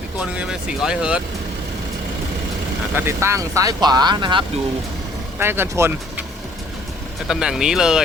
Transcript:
อีกตัวหนึ่งจะเป็น 400 เฮิรตซ์ การติดตั้งซ้ายขวานะครับ อยู่ใต้กันชน ในตำแหน่งนี้เลย